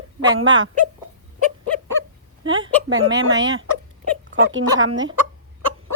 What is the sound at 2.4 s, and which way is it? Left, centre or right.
A woman's voice, right.